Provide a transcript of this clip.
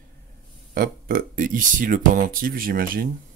Hop, et ici le pendentif, j'imagine.